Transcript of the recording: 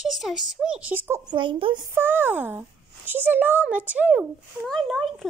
She's so sweet. She's got rainbow fur. She's a llama too. And I like